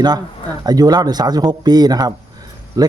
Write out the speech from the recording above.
เนาะ จ้ะ อายุลาวเนี่ย 36 ปีนะครับ เลย